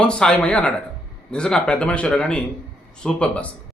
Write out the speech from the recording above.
సాయమయ్య అన్నాడట. నిజంగా పెద్ద మనిషి కానీ సూపర్ బస్.